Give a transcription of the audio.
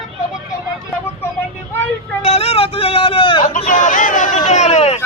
ప్రభుత్వం మండి వైఖరి రద్దు చేయాలి. రద్దు చేయాలి, రద్దు చేయాలి.